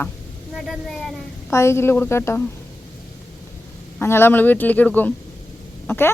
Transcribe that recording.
എന്നിട്ടെന്താ ചെയ്യാനാ? 5 കിലോ കൊടുക്കാം കേട്ടോ. മഞ്ഞൾ നമ്മൾ വീട്ടിലേക്ക് എടുക്കും. ഓക്കെ.